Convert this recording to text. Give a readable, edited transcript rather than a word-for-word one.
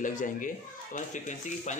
लग जाएंगे। तो हमारी फ्रीक्वेंसी की फाइनल।